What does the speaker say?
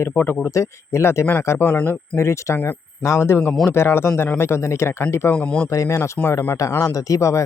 ரிப்போர்ட்டை கொடுத்து எல்லாத்தையுமே நான் கர்ப்பம் இல்லைன்னு நிரூபிச்சிட்டாங்க. நான் வந்து இவங்க 3 பேரால் தான் இந்த நிலைமைக்கு வந்து நிற்கிறேன். கண்டிப்பாக இவங்க 3 பேரையுமே நான் சும்மா விட மாட்டேன். ஆனால் அந்த தீபாவை